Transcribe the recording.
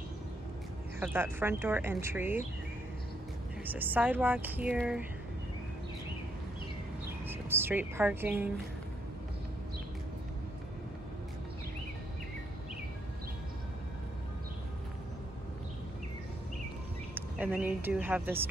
You have that front door entry. There's a sidewalk here, some street parking. And then you do have this